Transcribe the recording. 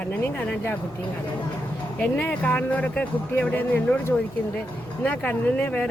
കണ്ണനെയും കാണാനില്ല, ആ കുട്ടിയും കാണാനില്ല. എന്നെ കാണുന്നവരൊക്കെ കുട്ടി എവിടെയെന്ന് എന്നോട് ചോദിക്കുന്നുണ്ട്. എന്നാൽ കണ്ണനെ വേറെ.